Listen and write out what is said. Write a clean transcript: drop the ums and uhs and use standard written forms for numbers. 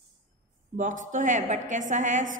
Box तो है but कैसा है?